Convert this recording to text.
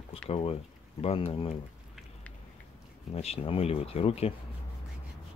Кусковое банное мыло. Значит, намыливайте руки.